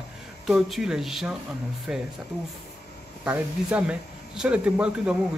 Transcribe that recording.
Torture les gens en enfer. Ça peut vous paraître bizarre, mais ce sont les témoignages que nous avons.